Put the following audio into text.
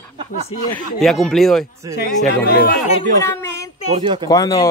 Pues sí, ¿Y ha cumplido hoy? Sí, sí ha cumplido. Por Dios, por Dios. Cuando